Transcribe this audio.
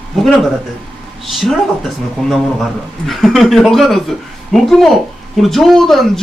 僕なんかだって知らなかったですね、こんなものがあるなんて。いや、分かんないです。僕もこのジョーダン。